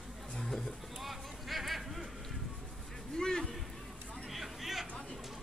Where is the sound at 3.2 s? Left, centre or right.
Left.